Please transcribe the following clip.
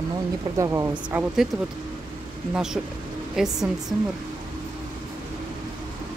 Но не продавалось. А вот это вот наш Эссенциммер.